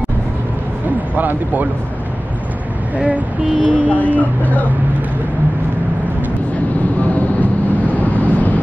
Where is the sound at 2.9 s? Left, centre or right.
Right.